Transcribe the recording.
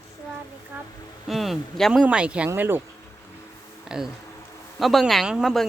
สวัสดีครับ อย่ามือใหม่แข็งไหมลูก เออ มาเบิ่งหนังมาเบิ่ง